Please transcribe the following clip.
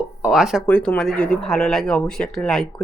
আশা করি তোমাদের যদি ভালো লাগে অবশ্যই একটা লাইক করে।